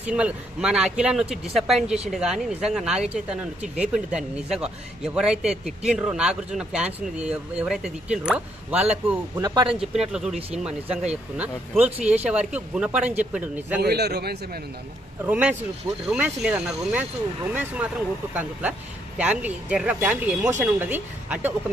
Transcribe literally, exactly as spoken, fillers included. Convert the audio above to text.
సినిమాలు మన అఖిలాన్ని వచ్చి డిసప్పాయింట్ చేసిండు కానీ నిజంగా నాగ చైతన్య వచ్చి లేపిండు దాన్ని. నిజంగా ఎవరైతే తిట్టిండ్రో నాగార్జున ఫ్యాన్స్ ఎవరైతే తిట్టిండ్రో వాళ్లకు గుణపాఠం చెప్పినట్లు చూడు ఈ సినిమా. నిజంగా చెప్తున్నా, ట్రోల్స్ చేసే వారికి గుణపాఠం చెప్పిండు నిజంగా. రొమాన్స్ ఏమైనా ఉందా? రొమాన్స్ రొమాన్స్ లేదన్న, రొమాన్స్ రొమాన్స్ మాత్రం కొట్టు అందుట్లో ఫ్యామిలీ జర్ర ఫ్యామిలీ ఎమోషన్ ఉండదు. అంటే ఒక.